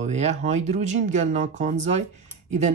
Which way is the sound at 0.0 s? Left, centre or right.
Centre.